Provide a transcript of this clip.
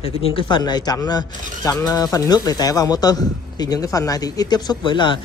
Thì những cái phần này chắn phần nước để té vào motor. Thì những cái phần này thì ít tiếp xúc với là.